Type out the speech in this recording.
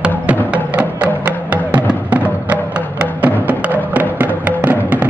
(no speech)